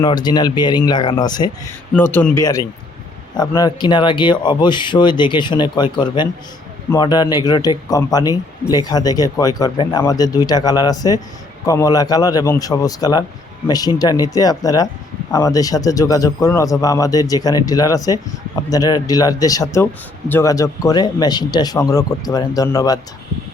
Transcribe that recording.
Original bearing লাগানো আছে, নতুন বিয়ারিং। আপনার কেনার আগে অবশ্যই দেখে শুনে ক্রয় করবেন। Modern Agrotech company লেখা দেখে ক্রয় করবেন। আমাদের দুইটা কালার আছে, কমলা কালার এবং সবুজ কালার। মেশিনটা নিতে আপনারা আমাদের সাথে যোগাযোগ করুন, অথবা আমাদের যেখানে ডিলার আছে আপনারা ডিলারদের সাথেও যোগাযোগ করে মেশিনটা সংগ্রহ করতে পারেন। ধন্যবাদ।